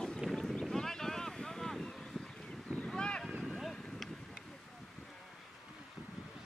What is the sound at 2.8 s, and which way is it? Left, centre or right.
Boat, centre.